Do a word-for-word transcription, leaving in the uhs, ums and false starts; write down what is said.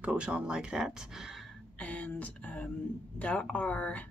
Goes on like that. And um, there are.